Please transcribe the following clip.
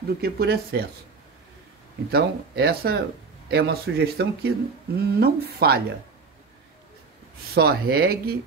do que por excesso. Então, essa é uma sugestão que não falha. Só regue.